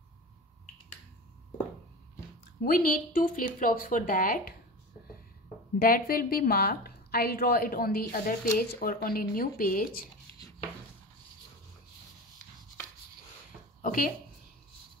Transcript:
We need two flip-flops for that. That will be marked. I'll draw it on the other page or on a new page. Okay.